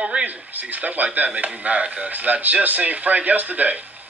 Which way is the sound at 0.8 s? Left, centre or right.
Right.